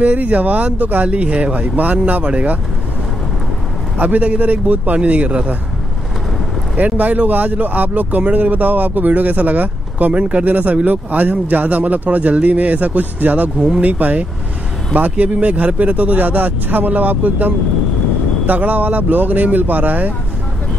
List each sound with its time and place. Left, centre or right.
0.0 s speech: right
0.7 s speech: right
1.0 s speech: right
4.0 s speech: right
6.8 s speech: right
18.5 s speech: right